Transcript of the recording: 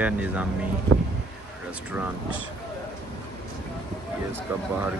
निज़ामी restaurant, ये इसका बाहर।